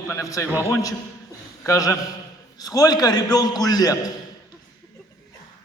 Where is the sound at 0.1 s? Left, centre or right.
Left.